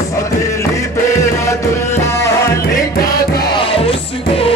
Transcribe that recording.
हथेली पे अब्दुल्ला लिखा था उसको।